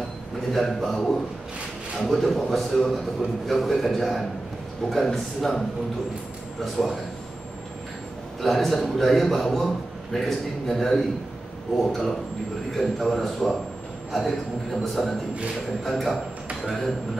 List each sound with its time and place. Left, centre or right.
0.5 s a man's voice: centre
6.6 s a man's voice: centre
8.4 s a man's voice: centre